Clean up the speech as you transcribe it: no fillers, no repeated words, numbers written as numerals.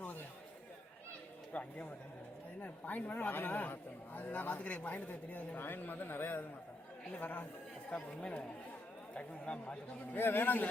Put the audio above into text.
அங்கேயே மாட்டேன். அது என்ன பாயிண்ட் வேணா மாற்றணும். அது நான் பார்த்துக்கிறேன். பாயிண்ட் தெரியாது. பாயிண்ட் மாற்ற நிறையா இது மாற்றணும். இல்லை, பரவாயில்ல. ஃபஸ்ட்டாக உண்மையில டக்குன்னு மாற்றி. வேணாம்.